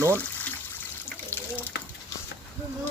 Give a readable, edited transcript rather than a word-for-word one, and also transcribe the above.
นู้น